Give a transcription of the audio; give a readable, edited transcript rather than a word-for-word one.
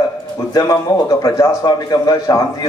ఉద్యమము ఒక ప్రజాస్వామికంగా శాంతి.